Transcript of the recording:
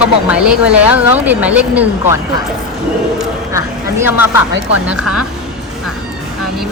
เขาบอกหมายเลขไว้แล้วต้องติดหมายเลข1ก่อนค่ะ อ่ะ อันนี้เอามาฝากไว้ก่อนนะคะ อ่ะ อันนี้